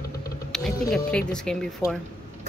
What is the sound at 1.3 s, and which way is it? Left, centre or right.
Speech, centre.